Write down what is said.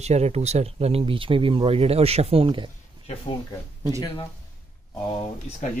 है to side running, बीच में भी एम्ब्रॉयडर्ड है और शफून का है। शफून का है, ठीक है जनाब। और इसका ये।